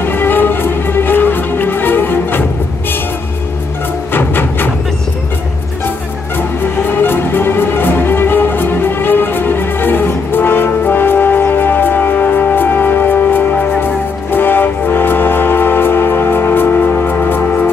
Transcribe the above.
(no speech)